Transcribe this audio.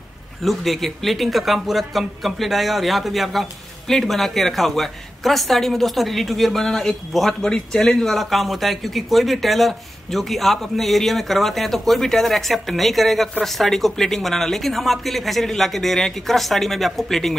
Look देखिए, plating का काम पूरा कंप्लीट आएगा और यहाँ पे भी आपका प्लेट बना के रखा हुआ है। क्रश साड़ी में दोस्तों ready to wear बनाना एक बहुत बड़ी चैलेंज वाला काम होता है, क्योंकि कोई भी टेलर जो कि आप अपने एरिया में करवाते हैं तो कोई भी टेलर एक्सेप्ट नहीं करेगा क्रश साड़ी को प्लेटिंग बनाना। लेकिन हम आपके लिए फैसिलिटी ला के दे रहे हैं कि क्रश साड़ी में भी आपको प्लेटिंग।